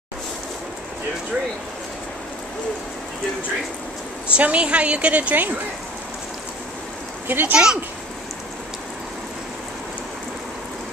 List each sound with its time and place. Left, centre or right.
4.3 s a woman's voice: right
7.2 s speech: right
7.5 s speech: centre